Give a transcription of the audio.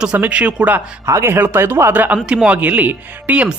ಸಮೀಕ್ಷೆಯು ಕೂಡ ಹಾಗೆ ಹೇಳ್ತಾ ಇದ್ವು. ಆದರೆ ಅಂತಿಮವಾಗಿ ಇಲ್ಲಿ ಟಿಎಂಸಿ.